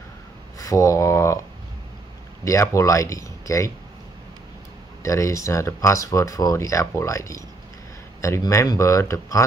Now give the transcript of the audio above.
for the Apple ID. Okay, that is the password for the Apple ID. And remember, the